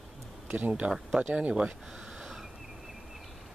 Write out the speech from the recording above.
Getting dark. But anyway.